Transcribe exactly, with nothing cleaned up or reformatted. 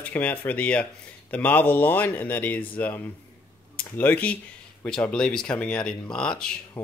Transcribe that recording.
To come out for the uh, the Marvel line, and that is um, Loki, which I believe is coming out in March.